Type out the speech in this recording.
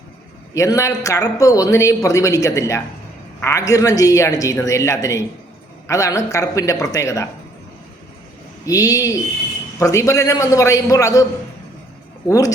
എന്നാൽ കറുപ്പ് ഒന്നിനെയും പ്രതിഫലിക്കത്തില്ല, ആഗിരണം ചെയ്യുകയാണ് ചെയ്യുന്നത് എല്ലാത്തിനെയും. അതാണ് കറുപ്പിന്റെ പ്രത്യേകത. ഈ പ്രതിഫലനം എന്ന് പറയുമ്പോൾ അത് ഊർജ.